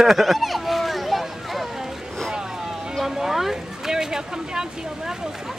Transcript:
You want more? Yeah, he'll come down to your level.